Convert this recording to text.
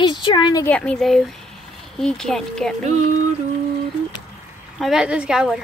He's trying to get me though. He can't get me. I bet this guy would